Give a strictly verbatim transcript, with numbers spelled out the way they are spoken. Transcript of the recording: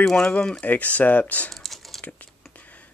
One of them except.